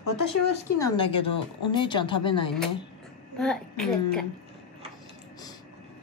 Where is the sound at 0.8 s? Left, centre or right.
Centre.